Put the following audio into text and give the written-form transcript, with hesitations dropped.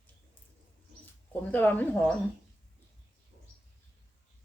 ขมแต่ว่ามันหอม